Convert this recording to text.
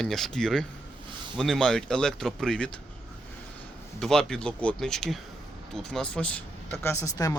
Шкіри. Вони мають електропривід, два підлокотнички. Тут в нас ось така система.